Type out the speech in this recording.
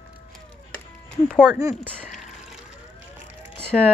Important to